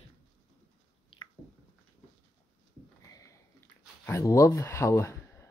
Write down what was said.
I love how